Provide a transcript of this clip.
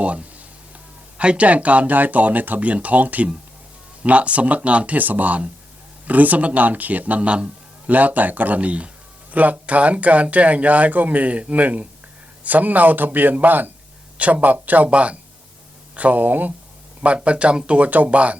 ให้แจ้งการย้ายต่อในทะเบียนท้องถิ่น ณสำนักงานเทศบาล หรือสำนักงานเขตนั้นๆ แล้วแต่กรณี หลักฐานการแจ้งย้ายก็มี 1. สำเนาทะเบียนบ้าน ฉบับเจ้าบ้าน 2. บัตรประจำตัวเจ้าบ้าน